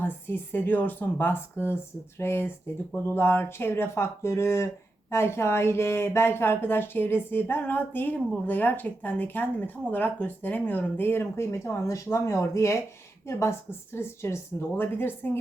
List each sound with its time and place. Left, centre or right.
0.0 s speech: left